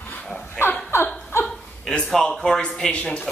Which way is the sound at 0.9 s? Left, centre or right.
Left.